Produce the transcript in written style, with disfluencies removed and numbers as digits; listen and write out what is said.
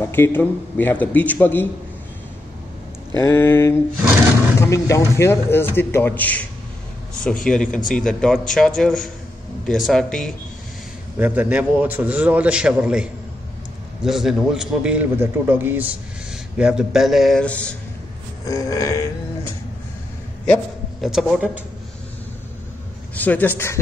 Caterham, we have the Beach Buggy, and coming down here is the Dodge. So here you can see the Dodge Charger, the SRT, we have the Nevo. So this is all the Chevrolet. This is an Oldsmobile with the two doggies. We have the Bel Airs, and yep, that's about it. So just